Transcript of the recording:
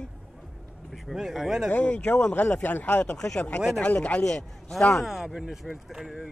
وين؟ اي جوا مغلف يعني الحائط بخشب حتى تعلق عليه stand. بالنسبة.